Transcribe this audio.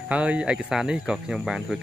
ហើយឯកសារនេះក៏ខ្ញុំបានធ្វើ